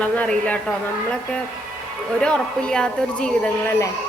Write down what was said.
അറിയില്ല കേട്ടോ. നമ്മളൊക്കെ ഒരു ഉറപ്പില്ലാത്തൊരു ജീവിതങ്ങളല്ലേ.